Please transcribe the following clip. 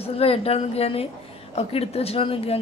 ദിവസം കഴിഞ്ഞിട്ടാണ് നിങ്ങൾക്ക് ഞാൻ ഒക്കെ എടുത്ത് വെച്ചിട്ടാണ് നിങ്ങൾക്ക് ഞാൻ.